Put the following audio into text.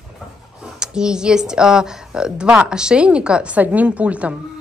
И есть два ошейника с одним пультом.